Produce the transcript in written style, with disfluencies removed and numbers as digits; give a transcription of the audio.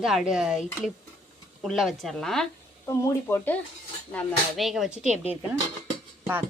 இட்லி உள்ளே வச்சிடலாம். இப்போ மூடி போட்டு நம்ம வேக வச்சுட்டு எப்படி இருக்குன்னு பார்க்கலாம்.